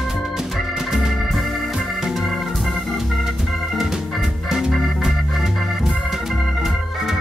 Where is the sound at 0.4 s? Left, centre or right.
Centre.